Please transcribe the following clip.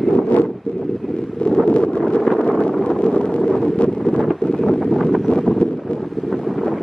(no speech)